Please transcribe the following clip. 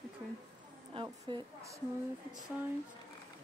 You can outfit some of the different signs.